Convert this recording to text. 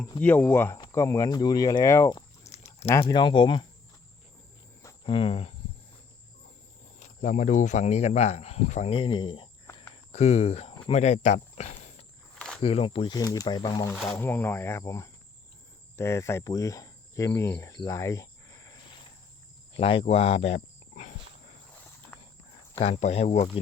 เยี่ยววัวก็เหมือนยูเรียแล้ว นะพี่น้องผม เรามาดูฝั่งนี้กันบ้าง ฝั่งนี้นี่ คือไม่ได้ตัด คือลงปุ๋ยเคมีไปบางมองก็ห่วงหน่อยนะครับผม แต่ใส่ปุ๋ยเคมีหลาย หลายกว่าแบบ การปล่อยให้วัวกิน